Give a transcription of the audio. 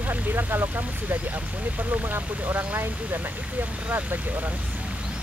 Tuhan bilang kalau kamu sudah diampuni, perlu mengampuni orang lain juga. Nah, itu yang berat bagi orang.